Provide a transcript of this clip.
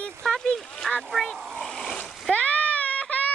He's popping up right.